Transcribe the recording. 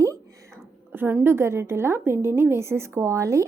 2 గరిటెల పిండిని వేసేసుకోవాలి.